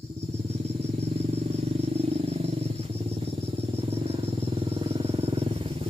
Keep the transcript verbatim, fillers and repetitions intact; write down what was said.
(no speech)